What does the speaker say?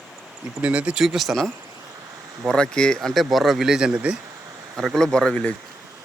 ఇప్పుడు నేనైతే చూపిస్తాను బొర్రా కే అంటే బొర్రా విలేజ్ అనేది, అరకులో బొర్రా విలేజ్.